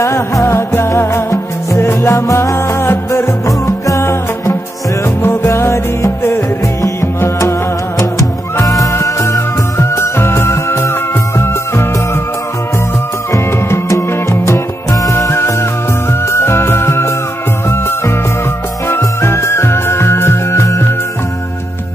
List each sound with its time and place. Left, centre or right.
0.0 s music: left
3.4 s music: left
13.3 s music: left